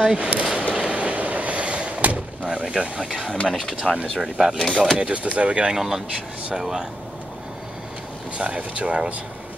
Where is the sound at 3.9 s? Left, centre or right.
Centre.